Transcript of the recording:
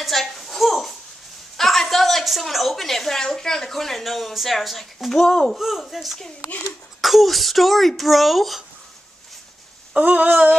It's like, whew. I thought like someone opened it, but I looked around the corner and no one was there. I was like, Whoa. Whew, that was scary. Cool story, bro. Oh.